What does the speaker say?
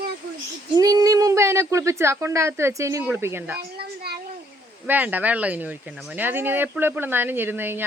നിന്നി മുമ്പ് എന്നെ കുളിപ്പിച്ചതാ, കൊണ്ടകത്ത് വെച്ച് ഇനിയും കുളിപ്പിക്കണ്ട. വേണ്ട, വെള്ളം ഇനി ഒഴിക്കണ്ട മോനെ. അതിനി എപ്പോഴും എപ്പോഴും നനഞ്ഞിരുന്ന് കഴിഞ്ഞാൽ.